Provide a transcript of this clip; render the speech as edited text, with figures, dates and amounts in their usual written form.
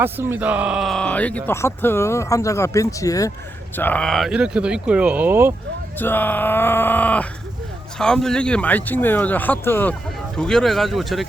왔습니다. 여기 또 하트 앉아가 벤치에 자, 이렇게도 있고요. 자, 사람들 여기 많이 찍네요. 저 하트 두 개로 해가지고 저렇게.